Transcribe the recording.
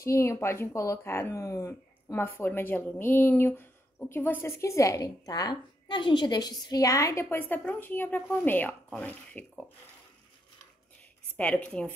Podem colocar numa forma de alumínio, o que vocês quiserem, tá? A gente deixa esfriar e depois tá prontinha pra comer, ó, como é que ficou. Espero que tenham